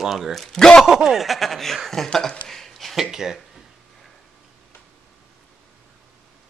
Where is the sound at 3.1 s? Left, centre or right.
Centre.